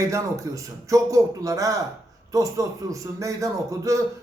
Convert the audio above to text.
Meydan okuyorsun. Çok korktular ha. Dost dost dursun meydan okudu.